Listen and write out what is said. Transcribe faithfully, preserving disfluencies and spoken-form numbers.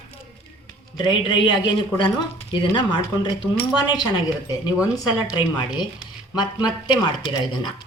Dry dry ಆಗೇನು ಕೂಡ ಇದನ್ನು ಮಾಡಿಕೊಂಡ್ರೆ ತುಂಬಾ ಚೆನ್ನಾಗಿರುತ್ತೆ. ನೀವು ಒಂದು ಸಲ ಟ್ರೈ ಮಾಡಿ, ಮತ್ತೆ ಮತ್ತೆ ಮಾಡ್ತೀರಾ ಇದನ್ನು.